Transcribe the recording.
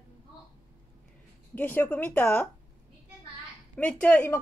月食見た？見てない。めっちゃ今。